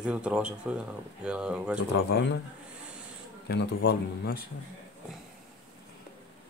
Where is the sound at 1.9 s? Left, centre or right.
Left.